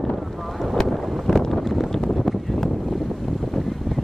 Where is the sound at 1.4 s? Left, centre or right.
Centre.